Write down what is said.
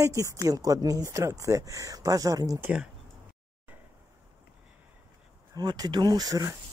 Дайте стенку, администрация, пожарники. Вот иду мусор.